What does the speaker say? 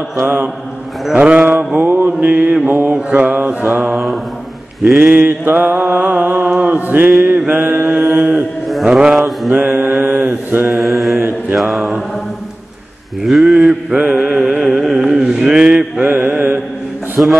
Равуни му каза, и тази вест разнесе тя. Жив е, жив е, смъртта.